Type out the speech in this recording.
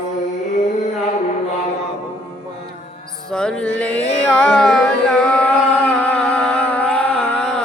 আল্লাহুম্মা সাল্লি আলা।